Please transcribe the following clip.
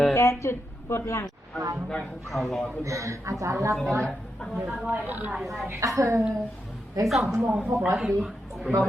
แก้จุดปวดหลัง นั่งคุกเข่ารอขึ้นมา อาจารย์รับไว้ เออได้2 ชั่วโมง600พอดี